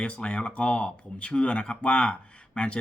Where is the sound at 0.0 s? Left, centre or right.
Left.